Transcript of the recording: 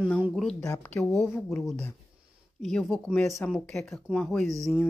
Não grudar, porque o ovo gruda. E eu vou comer essa moqueca com arrozinho.